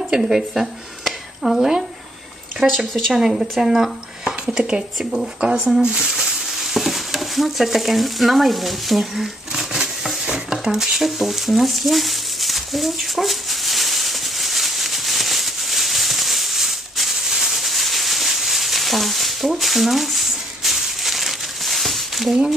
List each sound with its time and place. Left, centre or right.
0.1 s speech: centre
2.6 s speech: centre
4.2 s a sound: centre
4.9 s speech: centre
5.8 s stir: centre
10.2 s a sound: centre